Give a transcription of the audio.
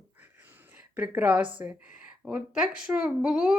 Прикраси. От так що було.